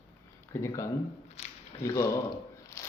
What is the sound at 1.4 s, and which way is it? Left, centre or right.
Squish, left.